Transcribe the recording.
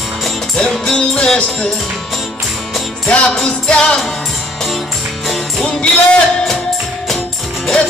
Se întâlnește stea cu stea, un bilet.